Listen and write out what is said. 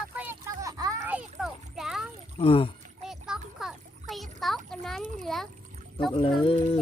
เขาจะตกอ้ายตกจ้า อ่า เขาจะตกอันนั้นเหรอ ตกเลย